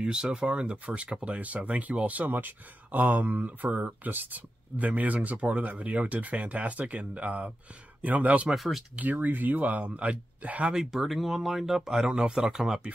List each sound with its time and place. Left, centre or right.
0.0 s speech: centre
8.5 s speech: centre
8.9 s speech: right
10.7 s speech: centre